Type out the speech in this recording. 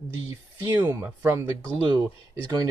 The fume from the glue is going to